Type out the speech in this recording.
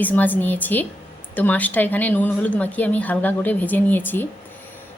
ইলিশ মাছ নিয়েছি। তো মাছটা এখানে নুন হলুদ মাখিয়ে আমি হালকা করে ভেজে নিয়েছি।